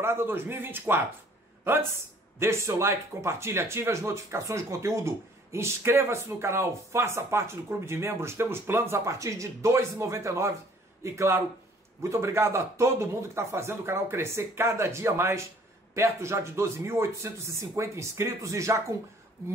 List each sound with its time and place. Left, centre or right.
0.0 s a man's voice: right